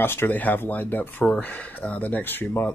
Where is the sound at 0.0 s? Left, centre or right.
Left.